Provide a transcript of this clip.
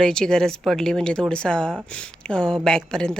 याची गरज पडली, म्हणजे थोडंसा बॅकपर्यंत.